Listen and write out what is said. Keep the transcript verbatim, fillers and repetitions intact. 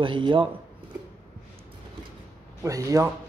وهي وهي.